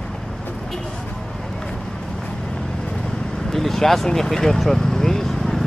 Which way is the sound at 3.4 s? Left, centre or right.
Centre.